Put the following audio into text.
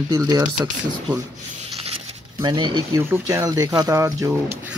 Until they are successful. मैंने एक YouTube channel देखा था जो